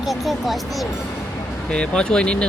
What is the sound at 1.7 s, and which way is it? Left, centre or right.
Speech, centre.